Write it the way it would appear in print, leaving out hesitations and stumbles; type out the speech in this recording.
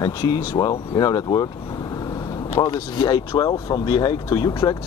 And cheese, well, you know that word. Well, this is the A12 from The Hague to Utrecht.